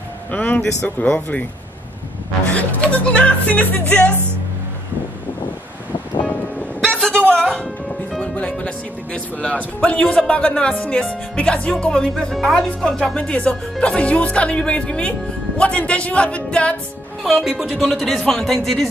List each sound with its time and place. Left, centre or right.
0.3 s speech: left
2.4 s speech: left
6.8 s a sound: centre
7.2 s music: centre
8.2 s speech: centre
17.2 s speech: centre